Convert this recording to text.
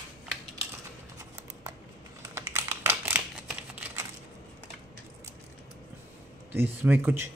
तो इसमें कुछ।